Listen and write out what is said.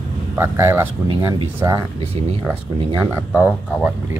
Pakai las kuningan bisa di sini, las kuningan atau kawat.